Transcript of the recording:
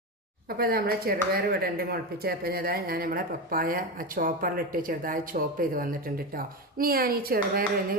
അപ്പോൾ നമ്മളെ ചെറുപയർ ഇവിടെ ഉണ്ട് മുളപ്പിച്ച്. അപ്പോൾ ഞാൻ നമ്മളെ പപ്പായ ആ ചോപ്പറിലിട്ട് ചെറുതായി ചോപ്പ് ചെയ്ത് വന്നിട്ടുണ്ട് കേട്ടോ. ഇനി ഞാൻ ഈ ചെറുപയർ ഒന്ന്